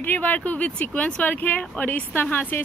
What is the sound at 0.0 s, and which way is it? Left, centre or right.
Speech, left.